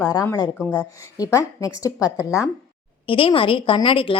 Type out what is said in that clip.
வராமல் இருக்குங்க. இப்போ நெக்ஸ்ட்டு பார்த்துடலாம். இதே மாதிரி கண்ணாடி.